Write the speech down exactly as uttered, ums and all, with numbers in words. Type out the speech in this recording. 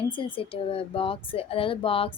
Pencil set box, அதாவது box.